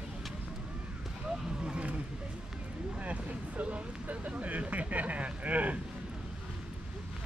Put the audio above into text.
So long.